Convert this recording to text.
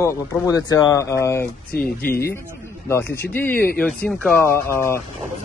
Проводяться ці дії, да, слідчі дії і оцінка.